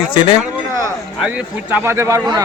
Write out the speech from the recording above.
চেনে? আজকে চাপাতে পারবো না।